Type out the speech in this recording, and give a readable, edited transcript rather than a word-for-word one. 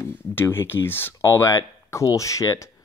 doohickeys, all that cool shit.